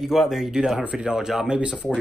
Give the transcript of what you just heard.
You go out there, you do that $150 job, maybe it's a 40